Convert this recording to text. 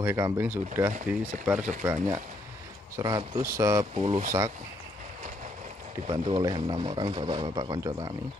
Kambing sudah disebar sebanyak 110 sak, dibantu oleh 6 orang bapak-bapak koncotani.